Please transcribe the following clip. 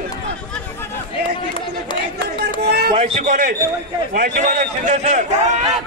YC college, YC college, Shinde sir.